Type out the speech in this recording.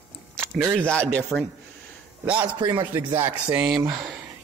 There's that different. That's pretty much the exact same.